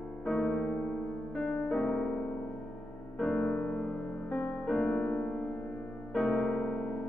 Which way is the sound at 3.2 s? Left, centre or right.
Centre.